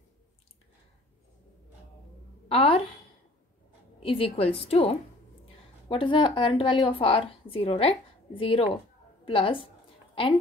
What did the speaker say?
R is equals to, what is the current value of R? 0, right? 0 plus n.